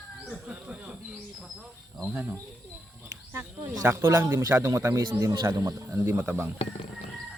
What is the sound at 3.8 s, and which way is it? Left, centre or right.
Speech, right.